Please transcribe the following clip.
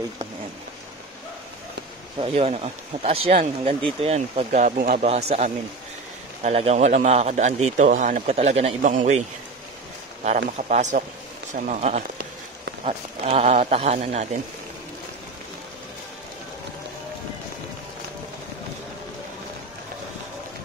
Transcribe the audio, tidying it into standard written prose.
Ayan. So ayun, mataas yan, hanggang dito yan pag bumabaha sa amin. Talagang wala makakadaan dito, hanap ka talaga ng ibang way para makapasok sa mga tahanan natin.